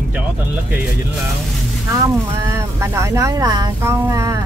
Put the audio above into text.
Chó tên Lucky ở Vĩnh Long. Không, bà nội nói là con.